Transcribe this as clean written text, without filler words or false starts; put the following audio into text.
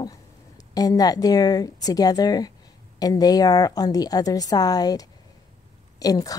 And that they're together and they are on the other side in